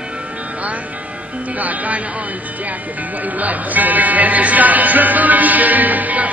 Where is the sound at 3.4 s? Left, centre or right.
Right.